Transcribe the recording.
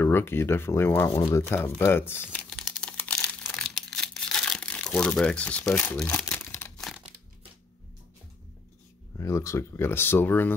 A rookie, you definitely want one of the top vets. Quarterbacks especially. It looks like we got a silver in